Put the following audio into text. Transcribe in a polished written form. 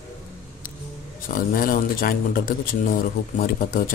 So அது மேலே வந்து ஜாயின் பண்ணுறதுக்கு சின்ன ஒரு ஹூக் மாதிரி பற்ற வச்சு.